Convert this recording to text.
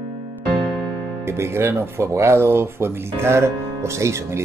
Belgrano fue abogado, fue militar, o se hizo militar.